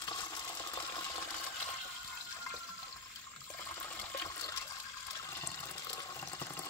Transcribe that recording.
(no speech)